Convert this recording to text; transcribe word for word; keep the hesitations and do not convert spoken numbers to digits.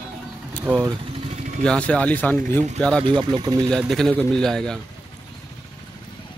और यहाँ से आलीशान व्यू, प्यारा व्यू आप लोग को मिल जाए, देखने को मिल जाएगा।